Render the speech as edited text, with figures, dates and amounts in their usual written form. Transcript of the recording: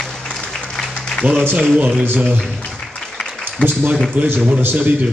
Well, I'll tell you what, is Mr. Michael Glaser, what I said he'd do.